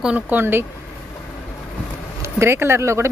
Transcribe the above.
కొనుక్కోండి. గ్రే కలర్లో కూడా.